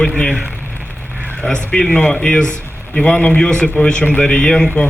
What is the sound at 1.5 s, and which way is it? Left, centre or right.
A man's voice, centre.